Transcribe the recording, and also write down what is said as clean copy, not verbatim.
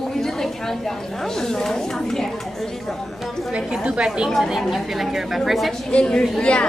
We did the countdown. I don't know. I really don't know. Like you do bad things and then you feel like you're a bad person? Yeah.